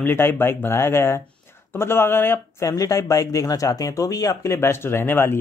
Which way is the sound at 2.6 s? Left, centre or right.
Left.